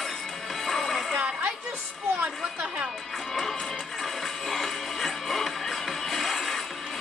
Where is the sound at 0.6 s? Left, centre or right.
Centre.